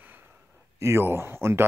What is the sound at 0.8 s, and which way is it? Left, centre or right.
Speech, right.